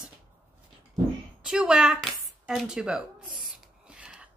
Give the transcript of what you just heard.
2 wax, and 2 boats.